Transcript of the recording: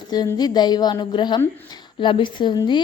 దైవ అనుగ్రహం లభిస్తుంది.